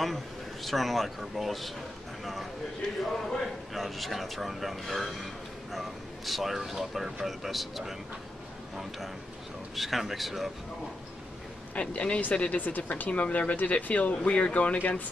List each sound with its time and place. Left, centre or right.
0.7 s a man's voice: centre
3.7 s a man's voice: centre
9.8 s a man's voice: centre
11.7 s speech: left